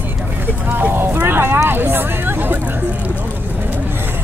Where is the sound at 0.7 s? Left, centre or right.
Right.